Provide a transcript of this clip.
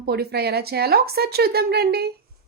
పొడి ఫ్రై ఎలా చేయాలో ఒకసారి చూద్దాం రండి.